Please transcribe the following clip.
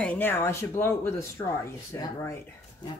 Okay, now I should blow it with a straw, you said, right? Yeah.